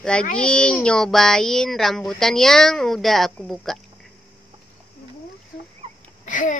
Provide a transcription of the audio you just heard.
Lagi nyobain rambutan yang udah aku buka.